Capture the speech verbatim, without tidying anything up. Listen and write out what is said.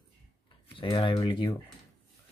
So here I will give.